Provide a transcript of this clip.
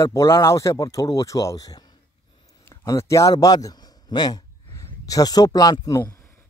પોલાણ આવશે પણ થોડું ઓછું આવશે. અને ત્યારબાદ મેં 600 પ્લાન્ટનું.